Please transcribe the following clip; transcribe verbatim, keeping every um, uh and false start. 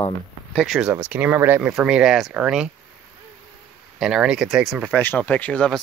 Um, pictures of us. Can you remember that for me to ask Ernie? And Ernie could take some professional pictures of us.